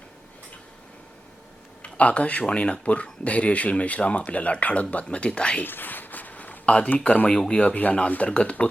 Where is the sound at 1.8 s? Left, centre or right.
Left.